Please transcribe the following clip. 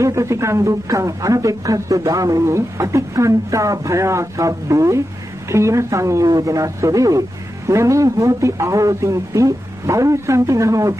චේතසිකං දුක්ඛං අනපෙක්ඛස්ස ගාමිනී අතික්කන්තා භයා සබ්බේ khීන සංයෝජනස්ස වේ නමේ හෝති අහෝසින්ති භවිස්සanti නහෝති.